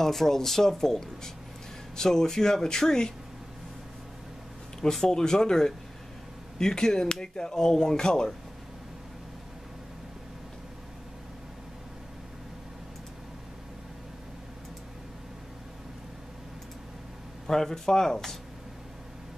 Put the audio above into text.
For all the subfolders. So if you have a tree with folders under it, you can make that all one color. Private files.